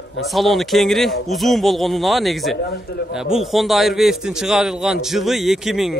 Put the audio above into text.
Салону кеңири, узун болгон унаа негизи. Бул Honda Airwave'тин чыгарылган жылы 2000.